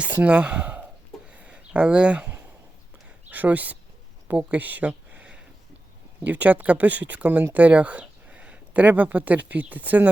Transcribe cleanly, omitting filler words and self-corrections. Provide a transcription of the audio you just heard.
Звісно, але щось поки що. Дівчатка пишуть в коментарях. Треба потерпіти. Це на